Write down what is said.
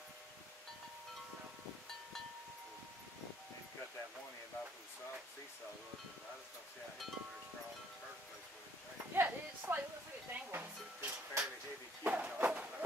Need to cut that one end off where the seesaw was, but I just don't see how it was very strong in the first place where it changed. Yeah, it's like, looks like it dangles. Two fairly heavy kids on it.